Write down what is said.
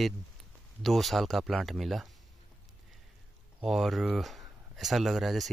ये 2 साल का प्लांट मिला और ऐसा लग रहा है जैसे।